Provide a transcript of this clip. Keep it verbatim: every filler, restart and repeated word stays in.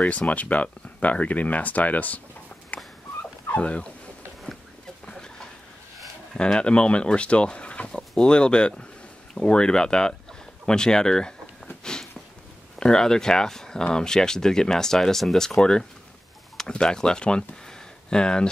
Worry so much about, about her getting mastitis. Hello. And at the moment, we're still a little bit worried about that. When she had her her other calf, um, she actually did get mastitis in this quarter, the back left one. And